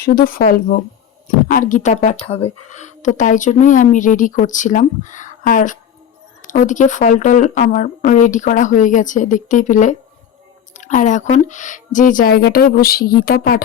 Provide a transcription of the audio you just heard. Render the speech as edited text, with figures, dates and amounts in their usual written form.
শুধু ফলভোগ আর গীতা পাঠ হবে। তো তাই জন্যই আমি রেডি করছিলাম। আর ওদিকে ফল টল আমার রেডি করা হয়ে গেছে, দেখতেই পেলে। আর এখন যে জায়গাটায় বসে গীতা পাঠ।